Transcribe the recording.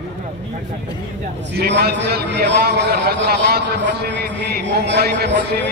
सीमांचल की अवाम अगर हैदराबाद में फंसी हुई थी, मुंबई में फंसी हुई।